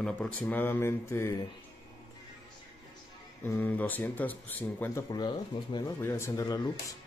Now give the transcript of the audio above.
Aproximadamente 250 pulgadas, más o menos. Voy a encender la luz.